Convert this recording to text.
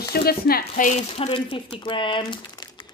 Sugar snap peas, 150 grams.